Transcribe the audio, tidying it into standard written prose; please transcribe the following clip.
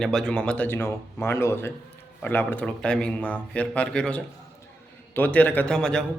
બાજુમાં માતાજીનો માંડવો છે, એટલે આપણે થોડોક ટાઈમિંગમાં ફેરફાર કર્યો છે. તો અત્યારે કથામાં જાઉં.